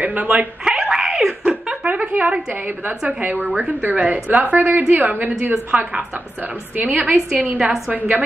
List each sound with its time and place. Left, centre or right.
0.0 s speech: right
0.7 s music: centre
1.4 s a sound: centre
1.9 s a sound: right
3.1 s a woman's voice: right
5.4 s speech: right
6.8 s a woman's voice: right